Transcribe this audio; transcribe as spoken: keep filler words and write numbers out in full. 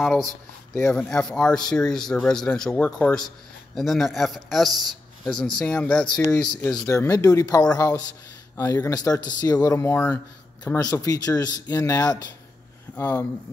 Models. They have an F R series, their residential workhorse, and then their F S, as in Sam, that series is their mid-duty powerhouse. Uh, you're gonna start to see a little more commercial features in that um,